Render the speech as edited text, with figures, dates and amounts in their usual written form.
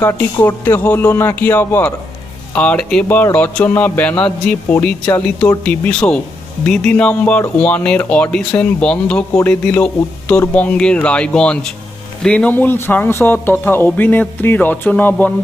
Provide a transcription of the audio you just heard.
কাটি করতে হলো নাকি আবার? আর এবার রচনা ব্যানার্জি পরিচালিত টিভি শো দিদি নাম্বার ওয়ানের অডিশন বন্ধ করে দিল উত্তরবঙ্গের রায়গঞ্জ। তৃণমূল সাংসদ তথা অভিনেত্রী রচনা।